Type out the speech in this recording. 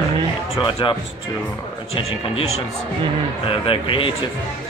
To adapt to changing conditions. They're creative.